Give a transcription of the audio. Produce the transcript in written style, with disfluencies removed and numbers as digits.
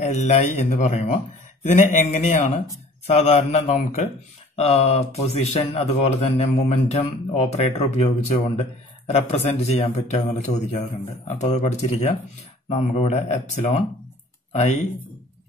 Li എന്ന് പറയുമ്പോൾ ഇതിനെ എങ്ങനെയാണ് സാധാരണ നമുക്ക് പൊസിഷൻ അതുപോലെ തന്നെ മൊമെന്റം ഓപ്പറേറ്റർ ഉപയോഗിച്ചുകൊണ്ട് റെപ്രസെന്റ് ചെയ്യാൻ പറ്റുക എന്നുള്ളത് ചോദിക്കാറുണ്ട്. അപ്പോൾ അത് പഠിച്ചിരിക്കുക. നമുക്കിവിടെ എപ്സിലോൺ I.